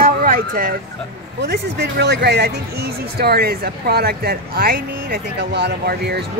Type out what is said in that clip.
All right, Ted. Well, this has been really great. I think EasyStart is a product that I need. I think a lot of RVers